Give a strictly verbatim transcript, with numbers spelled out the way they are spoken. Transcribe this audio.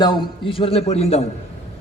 ഉണ്ടാവും, ഈശ്വരനെ പേടിയുണ്ടാവും.